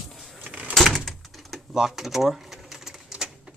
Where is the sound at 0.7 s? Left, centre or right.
Centre.